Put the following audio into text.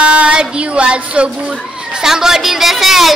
You are so good. Somebody in the cell.